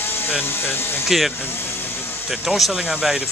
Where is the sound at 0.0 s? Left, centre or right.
Left.